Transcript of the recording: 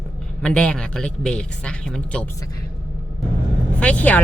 มันแดงแล้วก็เลยเบรกซะ ให้มันจบซะค่ะ ไฟเขียว